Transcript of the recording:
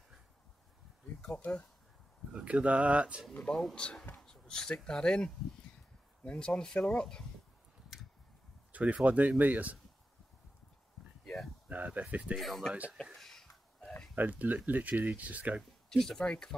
New copper. Look at that. On the bolt. So we'll stick that in, and then it's on to fill her up. 25 newton meters. Yeah. No, about 15 on those. I literally just go. Just a very